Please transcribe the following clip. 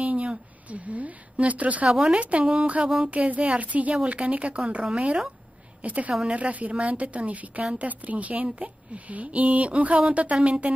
Nuestros jabones, tengo un jabón que es de arcilla volcánica con romero. Este jabón es reafirmante, tonificante, astringente. Y un jabón totalmente